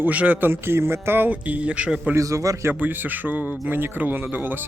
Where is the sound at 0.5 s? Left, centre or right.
Right; by 2.1 s centre.